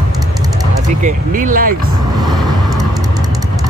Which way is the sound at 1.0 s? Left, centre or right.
Right.